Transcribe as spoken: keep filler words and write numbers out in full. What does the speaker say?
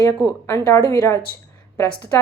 చేయకు అంటాడు విరాజ్. ప్రస్తుతానికి.